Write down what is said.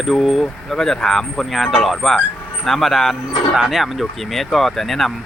ดูแล้วก็จะถามคนงานตลอดว่าน้ำบาดาลตาเนี้ยมันอยู่กี่เมตรก็จะแนะนำ